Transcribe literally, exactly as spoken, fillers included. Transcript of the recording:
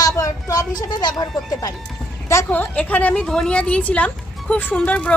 টব হিসেবে ব্যবহার করতে পারি। দেখো, এখানে আমি ধনিয়া দিয়েছিলাম, খুব সুন্দর।